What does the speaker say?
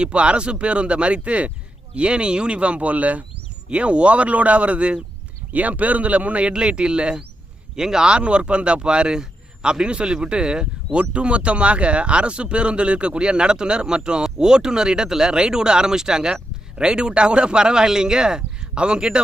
இப்போ அரசு பேருந்தை மறித்து ஏன் நீ யூனிஃபார்ம் போடல, ஏன் ஓவர்லோடாக வருது, ஏன் பேருந்தில் முன்ன ஹெட்லைட் இல்லை, எங்கள் ஹார்ன் ஒர்க் பண்ணா பாரு அப்படின்னு சொல்லிவிட்டு ஒட்டுமொத்தமாக அரசு பேருந்தில் இருக்கக்கூடிய நடத்துனர் மற்றும் ஓட்டுநர் இடத்துல ரைடு விட ஆரம்பிச்சிட்டாங்க. ரைடு விட்டால் கூட பரவாயில்லைங்க, அவங்கக்கிட்ட.